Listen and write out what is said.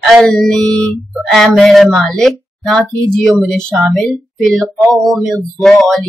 तो ऐ मेरे मालिक ना कीजिए मुझे शामिल, फिल कौमिज़।